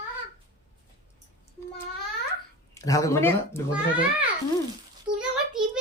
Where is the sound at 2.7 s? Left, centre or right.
Centre.